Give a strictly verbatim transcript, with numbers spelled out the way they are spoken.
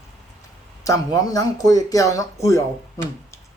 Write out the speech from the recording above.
จำหัวมันยังคุยแก้วเนาะคุยเอาอืม